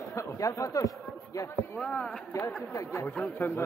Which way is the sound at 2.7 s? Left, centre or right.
Left.